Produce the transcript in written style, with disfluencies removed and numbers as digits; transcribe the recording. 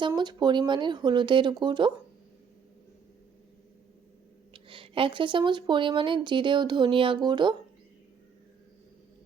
চামচ পরিমাণের হলুদের গুঁড়ো, 1 চা চামচ পরিমাণের জিরে ও ধনিয়া গুঁড়ো।